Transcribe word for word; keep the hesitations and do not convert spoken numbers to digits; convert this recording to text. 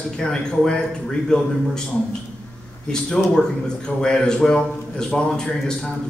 County C O A D to rebuild numerous homes. He's still working with C O A D as well as volunteering his time to